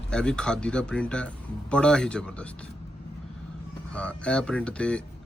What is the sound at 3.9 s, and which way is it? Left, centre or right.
A man's voice, centre.